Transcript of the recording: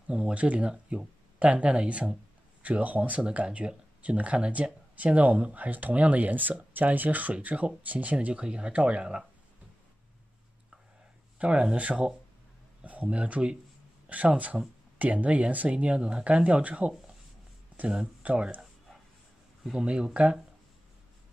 那么我这里呢有淡淡的一层赭黄色的感觉，就能看得见。现在我们还是同样的颜色，加一些水之后，轻轻的就可以给它罩染了。罩染的时候，我们要注意上层点的颜色一定要等它干掉之后才能罩染，如果没有干，